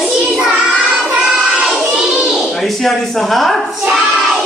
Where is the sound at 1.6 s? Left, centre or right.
Centre.